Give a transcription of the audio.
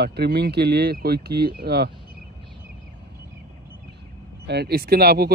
Trimming के लिए कोई की एंड इसके अंदर आपको।